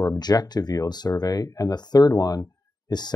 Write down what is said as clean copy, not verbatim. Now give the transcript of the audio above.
Or objective yield survey, and the third one is